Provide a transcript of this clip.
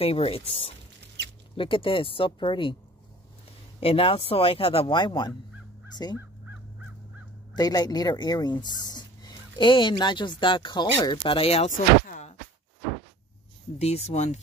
Favorites. Look at this, so pretty. And also I have a white one. See? They like little earrings. And not just that color, but I also have this one.